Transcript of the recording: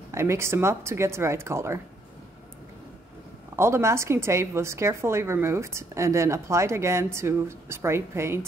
I mixed them up to get the right color. All the masking tape was carefully removed and then applied again to spray paint.